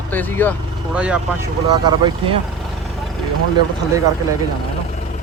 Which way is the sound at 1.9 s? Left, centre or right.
Centre.